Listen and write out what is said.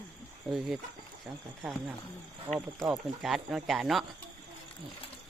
เออเฮ็ดสังฆทานนำอบตเพิ่นจัดเนาะจ้าเนาะ